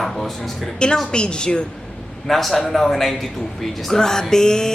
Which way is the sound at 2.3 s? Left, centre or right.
Centre.